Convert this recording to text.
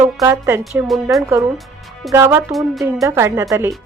चौकात त्यांचे मुंडन करून गावातून धिंड काढण्यात आली.